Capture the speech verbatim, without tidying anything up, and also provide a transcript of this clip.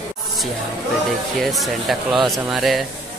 यहाँ पे देखिए सेंटा क्लॉज हमारे।